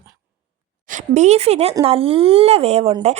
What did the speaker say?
ബീഫിന് നല്ല വേവുണ്ട്.